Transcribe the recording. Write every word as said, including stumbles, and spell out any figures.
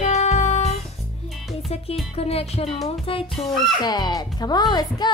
It's a Kid Connection multi-tool set. Come on, let's go!